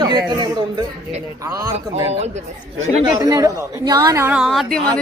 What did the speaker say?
ഇവിടെ ഉണ്ട്, ആർക്കും വേണ്ട. ശിവൻ ചേട്ടനോട് ഞാനാണ് ആദ്യം വന്ന്.